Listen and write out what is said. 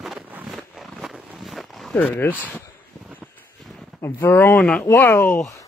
There it is. Verona. Whoa!